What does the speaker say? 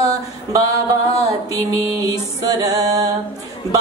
बाबा तिमी ईश्वर।